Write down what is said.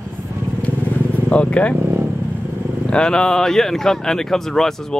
Okay. And yeah, and it comes with rice as well.